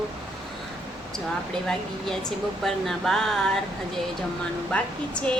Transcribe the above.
જો આપણે વાગી ગયા છે બપોરના 12, હજે જમવાનું બાકી છે.